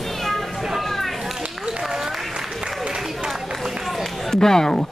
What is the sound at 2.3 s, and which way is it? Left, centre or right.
Applause, right.